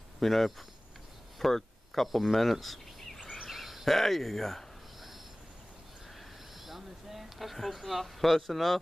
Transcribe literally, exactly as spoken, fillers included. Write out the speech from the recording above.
You know, per couple minutes. There you go. It's almost there. That's close enough. Close enough.